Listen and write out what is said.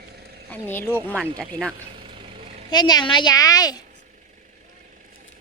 อันนี้ลูกหม่อนจ้ะพี่น้อง เฮ็ดหยังเนาะยาย